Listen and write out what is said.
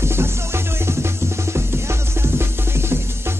That's how we do it. You understand?